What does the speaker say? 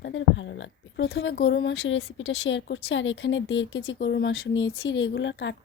আপনাদের ভালো লাগবে। প্রথমে গরুর মাংসের রেসিপিটা শেয়ার করছি। আর এখানে 1.5 কেজি গরুর মাংস নিয়েছি। রেগুলার কাট।